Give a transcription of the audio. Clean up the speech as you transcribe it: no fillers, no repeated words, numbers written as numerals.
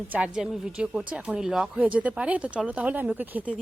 চার্জে আমি ভিডিও করছি, এখনই লক হয়ে যেতে পারে। তো চলো তাহলে আমি ওকে খেতে।